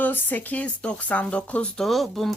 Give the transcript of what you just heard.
8.99'du.